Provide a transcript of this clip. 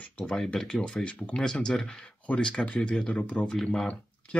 το Viber και ο Facebook Messenger, χωρίς κάποιο ιδιαίτερο πρόβλημα. Και